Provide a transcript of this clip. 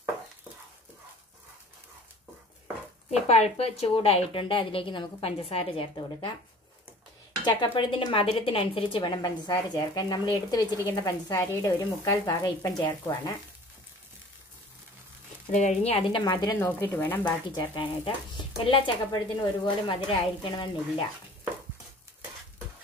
ഈ പൾപ്പ് ചൂടായിട്ടുണ്ട്. അതിലേക്ക് നമുക്ക് പഞ്ചസാര ചേർത്ത് കൊടുക്കാം. ചക്കപ്പഴത്തിന്റെ മധുരത്തിനനുസരിച്ച് വേണം പഞ്ചസാര ചേർക്കാൻ. നമ്മൾ എടുത്തു വെച്ചിരിക്കുന്ന പഞ്ചസാരയുടെ ഒരു മുക്കാൽ ഭാഗം ഇപ്പം ചേർക്കുവാണ്. അത് കഴിഞ്ഞ് അതിന്റെ മധുരം നോക്കിയിട്ട് വേണം ബാക്കി ചേർക്കാനായിട്ട്. എല്ലാ ചക്കപ്പഴത്തിനും ഒരുപോലെ മധുരം ആയിരിക്കണമെന്നില്ല.